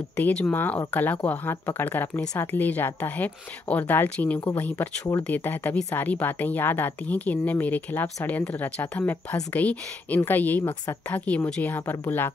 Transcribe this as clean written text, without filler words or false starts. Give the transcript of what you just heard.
तेज माँ और कला को हाथ पकड़कर अपने साथ ले जाता है और दालचीनी को वहीं पर छोड़ देता है। तभी सारी बातें याद आती हैं कि इनने मेरे खिलाफ षड्यंत्र रचा था, मैं फंस गई, इनका यही मकसद था कि ये मुझे यहाँ पर बुला।